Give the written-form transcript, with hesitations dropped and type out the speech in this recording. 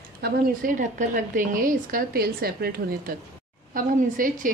अब हम इसे ढककर रख देंगे इसका तेल सेपरेट होने तक। अब हम इसे चेक।